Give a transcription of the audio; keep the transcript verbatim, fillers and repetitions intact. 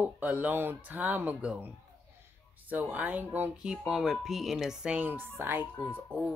A long time ago. So I ain't gonna keep on repeating the same cycles over.